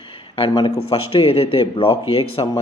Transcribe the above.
And మనకు first ఏదైతే black ఏకి సంబంధించి.